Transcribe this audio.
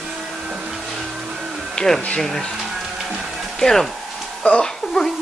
Get him, Seamus. Get him. Oh my.